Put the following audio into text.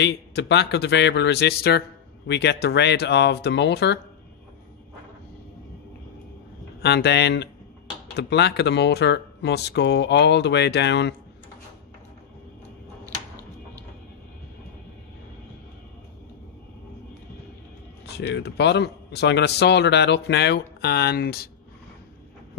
The back of the variable resistor, we get the red of the motor, and then the black of the motor must go all the way down to the bottom. So I'm going to solder that up now and